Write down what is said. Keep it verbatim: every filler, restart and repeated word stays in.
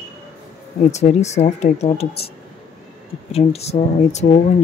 It's very soft. I thought it's the print, so it's woven.